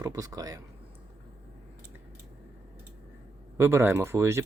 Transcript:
Пропускає. Вибираємо Full HD.